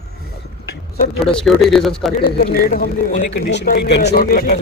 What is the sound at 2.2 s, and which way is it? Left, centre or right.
Speech, left.